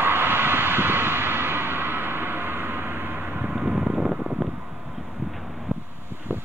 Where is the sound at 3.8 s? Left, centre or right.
Right.